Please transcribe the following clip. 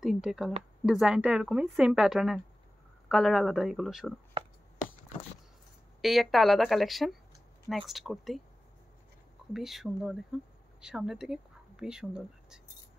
তিনটে কালার, ডিজাইনটা এরকমই সেম প্যাটার্নের, কালার আলাদা এগুলো শুধু। এই একটা আলাদা কালেকশন। নেক্সট কুর্তি খুবই সুন্দর, দেখুন সামনে থেকে খুবই সুন্দর লাগছে।